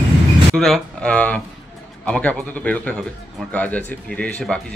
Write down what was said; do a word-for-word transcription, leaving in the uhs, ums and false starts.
বন্ধুরা, আমাকে আপাতত বেরোতে হবে, আমার কাজ আছে, ফিরে এসে বাকি।